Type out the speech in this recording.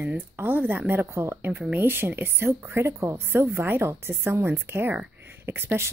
All of that medical information is so critical, so vital to someone's care, especially.